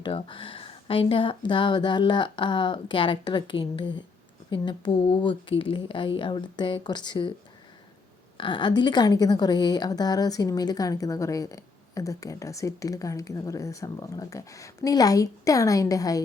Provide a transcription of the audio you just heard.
കേട്ടോ. അതിന്റെ അവതാറിലെ ആ ക്യാരക്ടറൊക്കെ ഉണ്ട്. പിന്നെ പൂവൊക്കെ ഇല്ലേ, അവിടുത്തെ കുറച്ച് അതിൽ കാണിക്കുന്ന കുറേ അവതാർ സിനിമയിൽ കാണിക്കുന്ന കുറേ ഇതൊക്കെ കേട്ടോ, സെറ്റിൽ കാണിക്കുന്ന കുറേ സംഭവങ്ങളൊക്കെ. പിന്നെ ഈ ലൈറ്റാണ് അതിന്റെ.